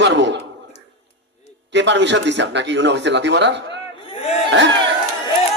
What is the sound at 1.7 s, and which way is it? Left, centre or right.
A man's voice, right.